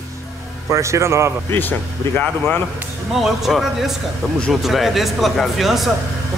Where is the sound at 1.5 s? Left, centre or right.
Left.